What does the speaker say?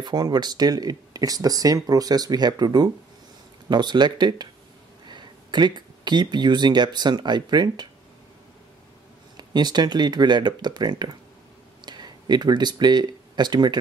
iPhone, but still it's the same process we have to do. Now select it, click keep using Epson iPrint. Instantly it will add up the printer. It will display estimated